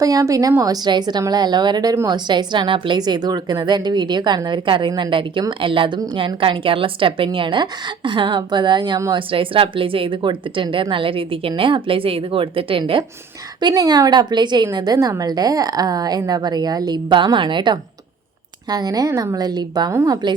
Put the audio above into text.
അപ്പോൾ ഞാൻ പിന്നെ മോയ്സ്ചറൈസർ, നമ്മൾ അലോവേരയുടെ ഒരു മോയ്സ്ചറൈസറാണ് അപ്ലൈ ചെയ്ത് കൊടുക്കുന്നത്. എന്റെ വീഡിയോ കാണുന്നവർക്ക് അറിയുന്നുണ്ടായിരിക്കും, എല്ലാതും ഞാൻ കാണിക്കാറുള്ള സ്റ്റെപ്പ് തന്നെയാണ്. അപ്പോൾ അതാ ഞാൻ മോയ്സ്ചറൈസർ അപ്ലൈ ചെയ്ത് കൊടുത്തിട്ടുണ്ട്, നല്ല രീതിക്ക് തന്നെ അപ്ലൈ ചെയ്ത് കൊടുത്തിട്ടുണ്ട്. പിന്നെ ഞാൻ അവിടെ അപ്ലൈ ചെയ്യുന്നത് നമ്മളുടെ എന്താ പറയുക, ലിപ് ബാമാണ് കേട്ടോ. അങ്ങനെ നമ്മൾ ലിപ് ബാമും അപ്ലൈ